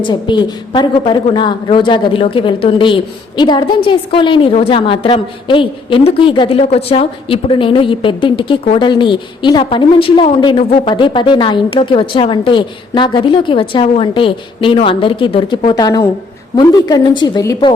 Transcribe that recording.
చెప్పి పరుగు పరుగున రోజా గదిలోకి వెళ్తుంది. ఇది అర్థం చేసుకోలేని రోజా మాత్రం, ఏయ్ ఎందుకు ఈ గదిలోకి వచ్చావు? ఇప్పుడు నేను ఈ పెద్దింటికి కోడల్ని, ఇలా పని మనిషిలా ఉండే నువ్వు పదే పదే నా ఇంట్లోకి వచ్చావంటే, నా గదిలోకి వచ్చావు అంటే నేను అందరికీ దొరికిపోతాను, ముందు ఇక్కడి నుంచి వెళ్ళిపో.